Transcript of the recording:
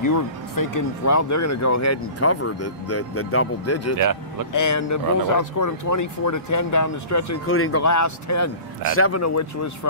You were thinking, well, they're going to go ahead and cover the double digits. Yeah, look, and the Bulls outscored them 24-10 down the stretch, including the last 10, 7 of which was from.